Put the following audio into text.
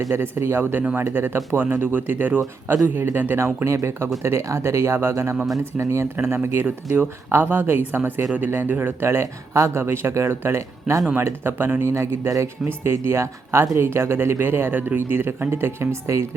ಮಾಡಿದರೆ ಸರಿ, ಯಾವುದನ್ನು ಮಾಡಿದರೆ ತಪ್ಪು ಅನ್ನೋದು ಗೊತ್ತಿದ್ದರೂ ಅದು ಹೇಳಿದಂತೆ ನಾವು ಕುಣಿಯಬೇಕಾಗುತ್ತದೆ. ಆದರೆ ಯಾವಾಗ ನಮ್ಮ ಮನಸ್ಸಿನ ನಿಯಂತ್ರಣ ನಮಗೆ ಇರುತ್ತದೆಯೋ ಆವಾಗ ಈ ಸಮಸ್ಯೆ ಇರೋದಿಲ್ಲ ಎಂದು ಹೇಳುತ್ತಾಳೆ. ಆಗ ವೈಶಾಖ ಹೇಳುತ್ತಾಳೆ, ನಾನು ಮಾಡಿದ ತಪ್ಪನ್ನು ನೀನಾಗಿದ್ದರೆ ಕ್ಷಮಿಸ್ತಾ ಇದೀಯಾ, ಆದರೆ ಈ ಜಾಗದಲ್ಲಿ ಬೇರೆ ಯಾರಾದರೂ ಇದ್ದಿದ್ರೆ ಖಂಡಿತ ಕ್ಷಮಿಸ್ತಾ ಇರಲಿಲ್ಲ.